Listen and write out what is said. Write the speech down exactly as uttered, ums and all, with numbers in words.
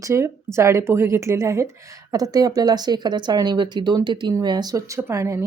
जे जाडे पोहे घेतलेले आहेत. आता ते आपल्याला असे एखाद्या चाळणीवरती दोन ते तीन वेळा स्वच्छ पाण्याने.